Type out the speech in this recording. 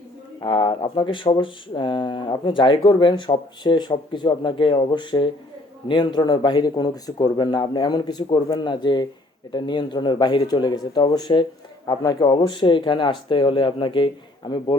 আর আপনাকে আপনি যাই করবেন, সব কিছু আপনাকে অবশ্যই নিয়ন্ত্রণের বাহিরে কোনো কিছু করবেন না। আপনি এমন কিছু করবেন না যে এটা নিয়ন্ত্রণের বাহিরে চলে গেছে। তো অবশ্যই আপনাকে অবশ্যই এখানে আসতে হলে আপনাকে আমি বলব।